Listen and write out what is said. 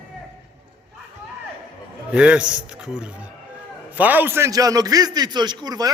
Jest, kurwa. Faul, sędzia, no gwizdnij coś, kurwa.